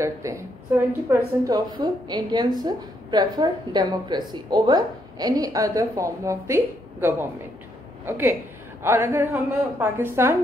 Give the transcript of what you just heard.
करते हैं। 70% of Indians prefer democracy over any other form of the government. Okay, और अगर हम पाकिस्तान